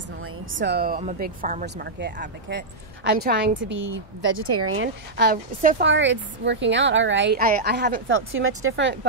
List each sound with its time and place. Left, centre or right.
0.6 s speech: right